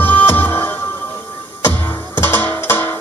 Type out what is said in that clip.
(no speech)